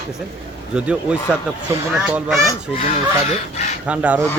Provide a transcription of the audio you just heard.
যদিও ওই ছাদটা সম্পূর্ণ ফল বাগান, সেই জন্য ওই ছাদে ঠান্ডা আরও।